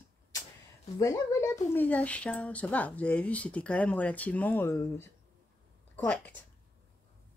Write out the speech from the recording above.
Voilà, voilà pour mes achats. Ça va, vous avez vu, c'était quand même relativement correct.